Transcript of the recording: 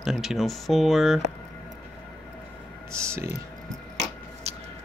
1904. Let's see.